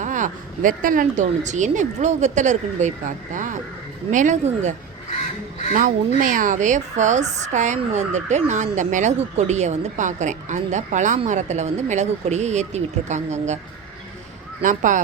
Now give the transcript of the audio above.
வெத்தலைன்னு தோணுச்சு. என்ன இவ்வளோ வெத்தலை இருக்குன்னு போய் பார்த்தா மிளகுங்க. நான் உண்மையாகவே ஃபர்ஸ்ட் டைம் வந்துட்டு நான் இந்த மிளகு கொடியை வந்து பார்க்குறேன். அந்த பலா மரத்தில் வந்து மிளகு கொடியை ஏற்றி விட்டுருக்காங்கங்க. நான்.